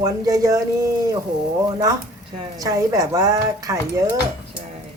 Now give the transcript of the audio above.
วนเยอะๆนี่โอ้โหเนาะ ใช่ ใช้แบบว่าไข่เยอะ ใช่